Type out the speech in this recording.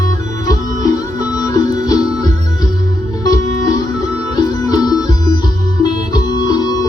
(no speech)